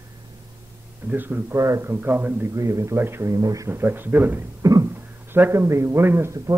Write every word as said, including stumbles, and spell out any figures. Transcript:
And this would require a concomitant degree of intellectual and emotional flexibility. Second, the willingness to put